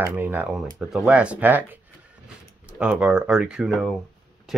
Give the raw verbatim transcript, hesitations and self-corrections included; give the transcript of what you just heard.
I mean, not only, but the last pack of our Articuno.